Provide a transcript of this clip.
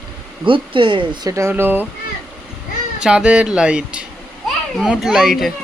ঘুরতে, সেটা হলো চাঁদের light, mood light.